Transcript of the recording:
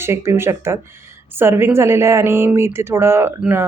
शेक पिऊ शकतात. सर्विंग झालेलं आहे आणि मी इथे थोडं.